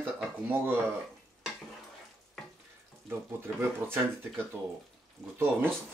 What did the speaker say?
Ако мога да употребя процентите като готовност.